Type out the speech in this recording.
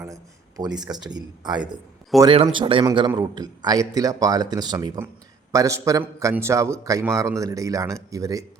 Police കസ്റ്റഡിയിൽ ആയത്. പോരേടം ചടയമംഗലം റൂട്ടിൽ അയത്തില പാലത്തിന് സമീപം പരസ്പരം കഞ്ചാവ് കൈമാറുന്നതിനിടയിലാണ് ഇവരെ.